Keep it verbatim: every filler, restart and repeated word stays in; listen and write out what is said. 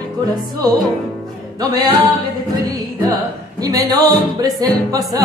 Corazón, no me hables de tu herida, ni me nombres el pasado.